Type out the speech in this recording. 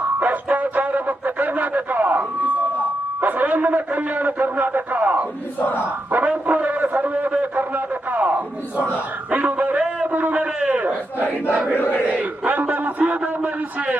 ಭ್ರಷ್ಟಾಚಾರ ಮುಕ್ತ ಕರ್ನಾಟಕ, ಬಸವಣ್ಣನ ಕಲ್ಯಾಣ ಕರ್ನಾಟಕ, ಕುವೆಂಪುರವರ ಸರ್ವೋದಯ ಕರ್ನಾಟಕ. ಬಿಡುಗಡೆ, ಬಿಡುಗಡೆ, ಬೆಂಬಲಿಸಿ, ಬೆಂಬಲಿಸಿ.